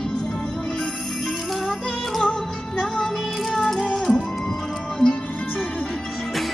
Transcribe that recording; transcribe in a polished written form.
今でも涙でおぼろに映る。